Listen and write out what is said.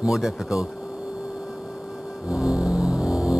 More difficult.